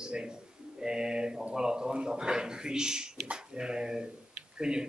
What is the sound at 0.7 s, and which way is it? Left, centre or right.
A man's voice, centre.